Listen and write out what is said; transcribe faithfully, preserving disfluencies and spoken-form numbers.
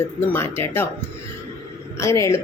നിന്ന് മാറ്റാം കേട്ടോ. അങ്ങനെ എളുപ്പം.